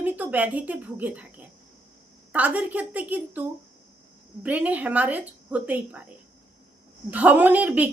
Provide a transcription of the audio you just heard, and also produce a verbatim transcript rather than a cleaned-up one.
ব্যাধিতে ভুগে থাকেন, তাদের ক্ষেত্রে কিন্তু ব্রেনে হ্যামারেজ হতেই পারে। ধমনের।